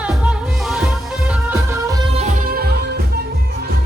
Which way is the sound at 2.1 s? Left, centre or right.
Right.